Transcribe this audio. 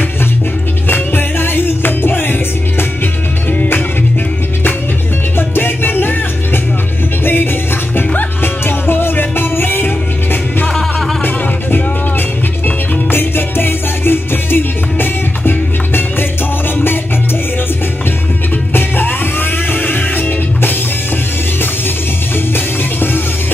When I used to pray. But take me now, baby, don't worry about later. It's the things I used to do. They call them mashed potatoes. Ah!